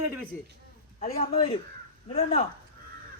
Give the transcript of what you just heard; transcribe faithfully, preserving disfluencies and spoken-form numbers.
കെട്ടിപ്പിച്ച്, അല്ലെങ്കിൽ അമ്മ വരും. ഇങ്ങോട്ട് വന്നോ.